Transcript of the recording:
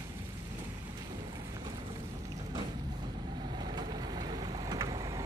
(no speech)